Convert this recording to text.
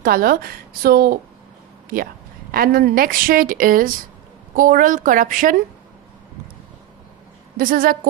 Color. So yeah, and the next shade is Coral Corruption. This is a